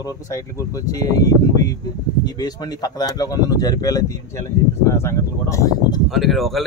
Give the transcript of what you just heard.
వరకు సైట్లు కొట్టుకొచ్చి నువ్వు ఈ బేస్మెంట్ ఈ పక్క దాంట్లో కొంత నువ్వు జరిపేలా తీయించాలని చెప్పేసిన సంగతులు కూడా ఉన్నాయి. అంటే ఇక్కడ ఒకళ్ళు.